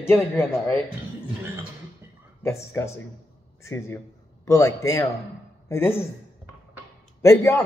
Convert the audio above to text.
You can agree on that, right? That's disgusting. Excuse you. But like, damn. Like this is, like, be honest.